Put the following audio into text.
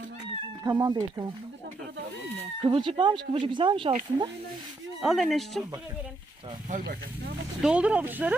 Tamam bey, tamam. Kıvırcık varmış. Kıvırcık güzelmiş aslında. Al Enes'cim. Hadi bakalım. Doldur havuçları.